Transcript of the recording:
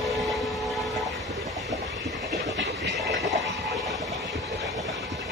(no speech)